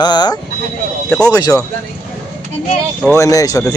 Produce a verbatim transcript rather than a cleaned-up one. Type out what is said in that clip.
হা, তে ক'ত গৈছ? অ' এনে আহিছ।